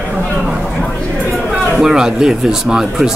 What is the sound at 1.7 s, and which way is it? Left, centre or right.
Speech, centre.